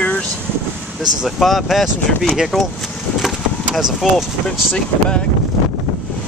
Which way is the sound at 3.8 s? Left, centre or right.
Centre.